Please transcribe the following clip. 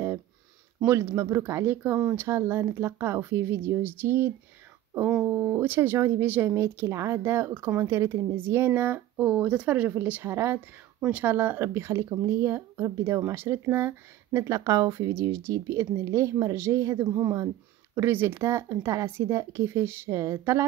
مولد مبروك عليكم، وان شاء الله نتلقاو في فيديو جديد، وتشجعوني بجامات كالعادة والكومنتات المزيانه، وتتفرجوا في الاشهارات، وان شاء الله ربي يخليكم ليا وربي يداوم عشرتنا. نتلاقاو في فيديو جديد بإذن الله المرة الجاية. هذم هما ال résultat نتاع العصيده كيفاش طلعت.